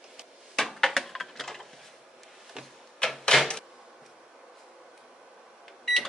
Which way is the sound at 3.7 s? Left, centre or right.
Centre.